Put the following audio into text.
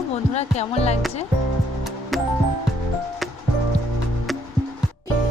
বন্ধুরা কেমন লাগছে।